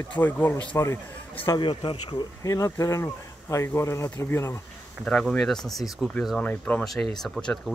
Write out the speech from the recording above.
Tvoj gol u stvari stavio tačku i na terenu, a i gore na tribinama. Drago mi je da sam se iskupio za onaj promašaj sa početka.